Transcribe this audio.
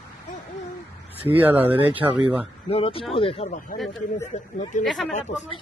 Sí, a la derecha arriba. No, no te puedo dejar bajar, no tienes zapatos.